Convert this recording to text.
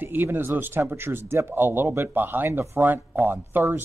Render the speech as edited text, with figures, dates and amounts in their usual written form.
Even as those temperatures dip a little bit behind the front on Thursday.